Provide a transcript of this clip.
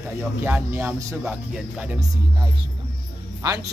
Yuh can nyam sugar cane, 'cause dem sweet like sugar. And